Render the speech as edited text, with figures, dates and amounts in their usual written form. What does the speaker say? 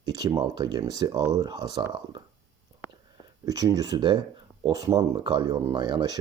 İki Malta gemisi ağır hasar aldı. Üçüncüsü de Osmanlı kalyonuna yanaşıp.